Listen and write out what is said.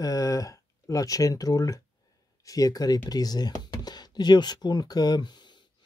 la centrul fiecărei prize. Deci eu spun că